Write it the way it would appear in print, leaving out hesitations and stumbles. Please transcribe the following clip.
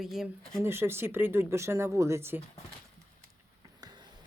Їм. Вони ще всі прийдуть, бо ще на вулиці.